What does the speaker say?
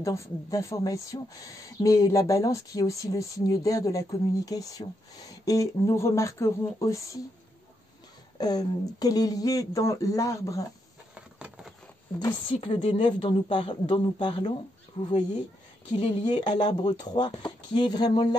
D'information, mais la balance qui est aussi le signe d'air de la communication. Et nous remarquerons aussi qu'elle est liée dans l'arbre du cycle des neufs dont nous parlons, vous voyez, qu'il est lié à l'arbre 3, qui est vraiment